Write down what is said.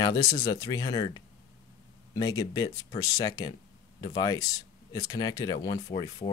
Now this is a 300 megabits per second device. It's connected at 144.